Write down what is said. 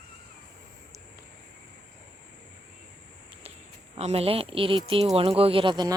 ಆಮೇಲೆ ಈ ರೀತಿ ಒಣಗೋಗಿರೋದನ್ನು.